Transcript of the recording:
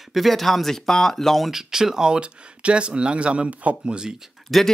Bewährt haben sich Bar, Lounge, Chill-Out, Jazz und langsame Popmusik. Der